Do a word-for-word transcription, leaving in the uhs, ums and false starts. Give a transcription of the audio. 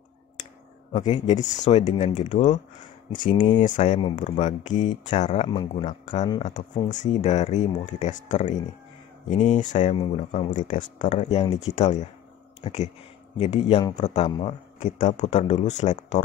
Oke, jadi sesuai dengan judul, di sini saya mau berbagi cara menggunakan atau fungsi dari multitester ini. Ini saya menggunakan multitester yang digital ya. Oke, jadi yang pertama kita putar dulu selektor.